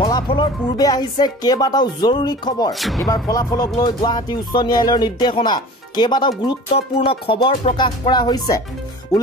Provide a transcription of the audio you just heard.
ফলাফলৰ পূৰ্বে আহিছে কেইবাটাও জৰুৰী খবৰ। এইবাৰ ফলাফলক লৈ গুৱাহাটী উচ্চ ন্যায়ালয়ৰ নিৰ্দেশনা, কেইবাটাও গুৰুত্বপূৰ্ণ খবৰ প্ৰকাশ কৰা হৈছে।